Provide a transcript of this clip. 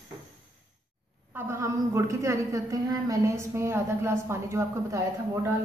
अब हम गुड़ की तैयारी करते हैं। मैंने इसमें आधा ग्लास पानी जो आपको बताया था वो डाल।